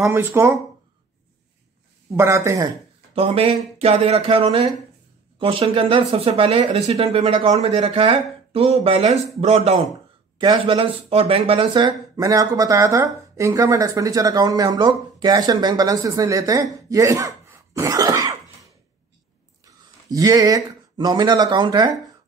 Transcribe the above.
हम इसको बनाते हैं। तो हमें क्या दे रखा है उन्होंने क्वेश्चन के अंदर, सबसे पहले receipt and payment account में दे रखा है to balance brought down, cash balance और बैंक बैलेंस है। मैंने आपको बताया था income and expenditure account में हम लोग cash and bank balance नहीं लेते हैं। ये एक नॉमिनल अकाउंट है।